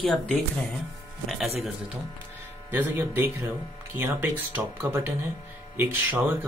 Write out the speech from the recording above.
कि आप देख रहे हैं, मैं ऐसे कर देता हूँ, जैसे कि आप देख रहे हो कि यहाँ पे एक स्टॉप का बटन है, एक शावर का।